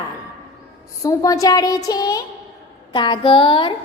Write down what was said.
શું પહોંચાડે છે? કાગળ.